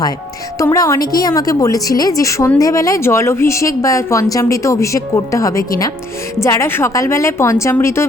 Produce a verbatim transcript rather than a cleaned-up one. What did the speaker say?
হয়। তোমরা অনেকেই আমাকে বলেছিলে যে সন্ধেবেলায় জল অভিষেক বা পঞ্চামৃত অভিষেক করতে হবে কিনা। যারা সকালবেলায় পঞ্চামৃত।